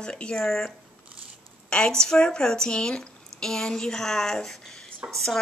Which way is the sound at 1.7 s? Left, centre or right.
Centre.